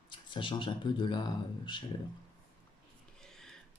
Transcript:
Ça change un peu de la chaleur.